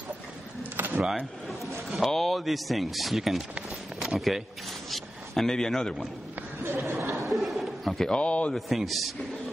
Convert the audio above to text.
Right? All these things you can, okay? And maybe another one. Okay, all the things.